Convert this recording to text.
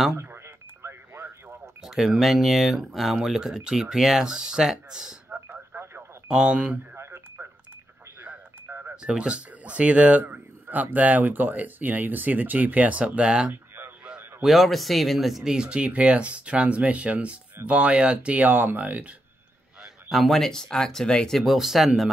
Let's go menu and we'll look at the GPS, set, on. So we just see the up there, we've got it, you know, you can see the GPS up there. We are receiving these GPS transmissions via DR mode, and when it's activated, we'll send them.